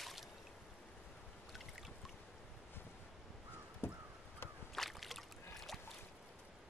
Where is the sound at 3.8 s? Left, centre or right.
Left.